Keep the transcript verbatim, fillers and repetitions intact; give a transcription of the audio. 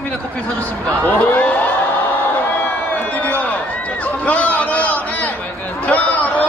커피를 사줬습니다. 오. 웬일이야? 결혼해! 결혼!